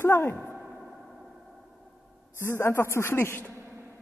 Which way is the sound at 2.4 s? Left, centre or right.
Left.